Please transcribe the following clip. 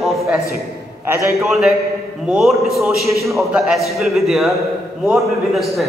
Of acid. As I told that more dissociation of the acid will be there, more will be the strength.